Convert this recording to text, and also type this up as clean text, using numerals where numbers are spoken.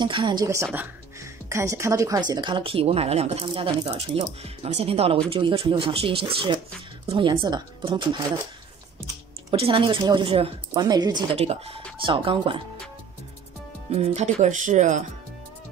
先看这个小的，看一下，看到这块写的 Color Key，我买了两个他们家的那个唇釉，然后夏天到了，我就只有一个唇釉，想试一试不同颜色的、不同品牌的。我之前的那个唇釉就是完美日记的这个小钢管，它这个是。